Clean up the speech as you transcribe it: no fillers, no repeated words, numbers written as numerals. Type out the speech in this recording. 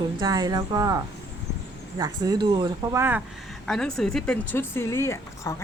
นใจแล้วก็ อยากซื้อดู เพราะว่าหนังสือที่เป็นชุดซีรีส์ของ